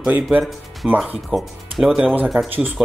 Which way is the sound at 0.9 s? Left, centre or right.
Centre.